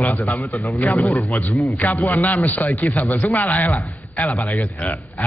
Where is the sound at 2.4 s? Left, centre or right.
Left.